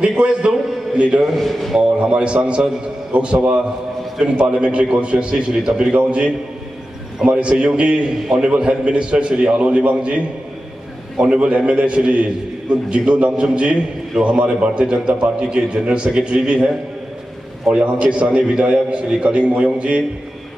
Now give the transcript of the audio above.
Request दूं। Leader और हमारे सांसद Lok Sabha eastern parliamentary constituency Shri Tapir Gao जी, हमारे सहयोगी honourable health minister Shri Alo Libang ji, honourable MLA Shri Jignu Namchoom ji, जो हमारे भारतीय जनता पार्टी के जनरल सेक्रेटरी भी हैं, और यहाँ के स्थानीय विधायक श्री कलिंग मोयोंग जी,